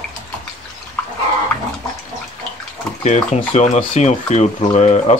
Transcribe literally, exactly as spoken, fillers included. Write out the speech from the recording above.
Porque funciona assim o filtro, é.